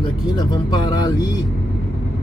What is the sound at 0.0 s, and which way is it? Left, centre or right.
Speech, centre.